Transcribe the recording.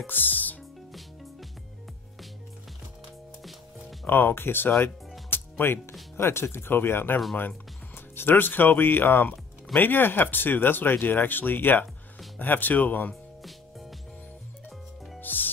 Oh, okay, so wait, I thought I took the Kobe out. Never mind. So there's Kobe. Maybe I have two. That's what I did, actually. Yeah, I have two of them.